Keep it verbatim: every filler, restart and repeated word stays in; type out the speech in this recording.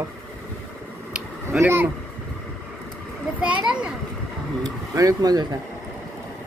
অনেক পেয়ারা না, অনেক মজা।